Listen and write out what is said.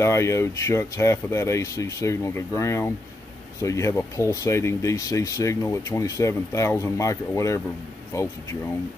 Diode shunts half of that AC signal to ground, so you have a pulsating DC signal at 27,000 micro, whatever voltage you're on.